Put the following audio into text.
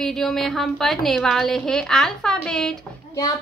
Video में हम पढ़ने वाले हैं अल्फाबेट। क्या?